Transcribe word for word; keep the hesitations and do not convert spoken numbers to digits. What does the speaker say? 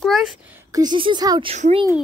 Growth, because this is how trees.